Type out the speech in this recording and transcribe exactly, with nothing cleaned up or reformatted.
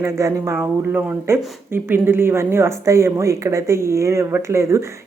కానీ మా ఊర్లో ఉంటే ఈ పిండిలు ఇవన్నీ వస్తాయేమో, ఇక్కడైతే ఏమి ఇవ్వట్లేదు.